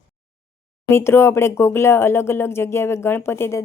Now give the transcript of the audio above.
મિત્રો, આપણે ઘોઘલા અલગ અલગ જગ્યાએ ગણપતિ.